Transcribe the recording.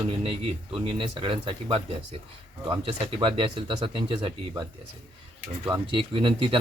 निर्णय घेईल तो निर्णय सगळ्यांसाठी बाध्य असेल. तो आमच्यासाठी बाध्य असेल तसा त्यांच्यासाठीही बाध्य असेल. परंतु आमची एक विनंती त्यांना.